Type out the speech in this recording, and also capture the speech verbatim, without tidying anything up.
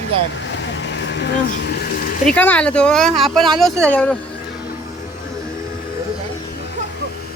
रिकामा आला तो, आपण आलो असतो त्याच्यावर.